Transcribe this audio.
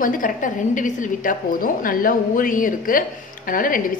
வந்து கரெக்டாக 2 விசில் விட்டால் போதும். நல்லா ஊறியும் இருக்குது. அதனால் 2 விசில்.